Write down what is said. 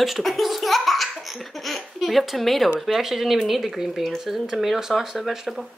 Vegetables. We have tomatoes. We actually didn't even need the green beans. Isn't tomato sauce a vegetable?